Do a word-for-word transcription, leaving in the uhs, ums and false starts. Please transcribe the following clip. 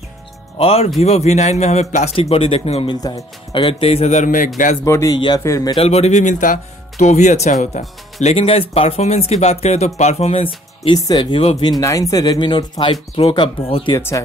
और Vivo V nine में हमें प्लास्टिक बॉडी देखने को मिलता है। अगर तेईस हज़ार में ग्लास बॉडी या फिर मेटल बॉडी भी मिलता तो भी अच्छा होता। लेकिन गाइस परफॉर्मेंस की बात करें तो परफॉर्मेंस इससे Vivo V nine से Redmi Note five Pro का बहुत ही अच्छा है।